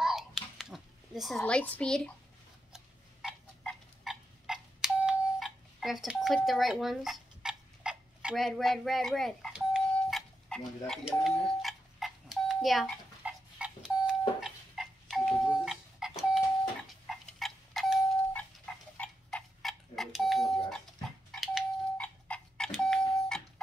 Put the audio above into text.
This is light speed. We have to click the right ones. Red, red, red, red. You want to do that together in a minute? Yeah. See who loses? Yeah, wait till the floor dries.